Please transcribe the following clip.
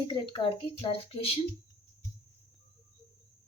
Secret కార్డ్కి clarification.